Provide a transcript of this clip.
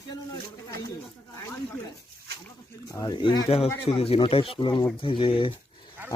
আর এইটা হচ্ছে যে জিনোটাইপসগুলোর মধ্যে যে।